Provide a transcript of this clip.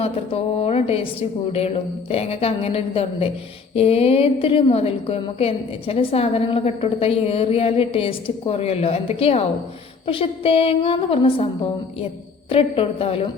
അത്രത്തോളം ടേസ്റ്റ് കൂടുകയുള്ളൂ. തേങ്ങക്ക് അങ്ങനെ ഒരു ഇതുണ്ട്. ഏതൊരു മുതൽക്കും നമുക്ക് ചില സാധനങ്ങളൊക്കെ ഇട്ട് കൊടുത്താൽ ഏറിയാൽ ടേസ്റ്റ് കുറയുമല്ലോ, എന്തൊക്കെയാവും. പക്ഷെ തേങ്ങ എന്ന് പറഞ്ഞ സംഭവം എത്ര ഇട്ട് കൊടുത്താലും.